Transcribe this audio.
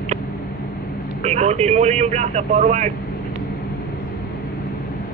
Ikutin muna yung block sa forward.